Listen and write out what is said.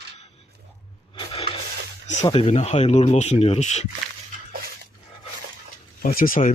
Sahibine hayırlı uğurlu olsun diyoruz. Bahçe sahibi.